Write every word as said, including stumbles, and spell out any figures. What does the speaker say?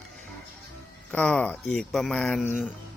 ก็อีกประมาณ